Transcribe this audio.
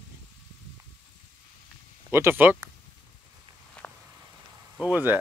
What the fuck? What was that?